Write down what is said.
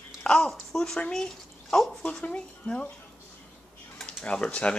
Oh, food for me? Oh, food for me? No. Albert's having